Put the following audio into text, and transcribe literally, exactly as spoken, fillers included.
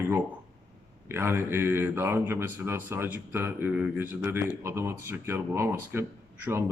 Yok. Yani e, daha önce mesela Sığacık'ta e, geceleri adım atacak yer bulamazken şu anda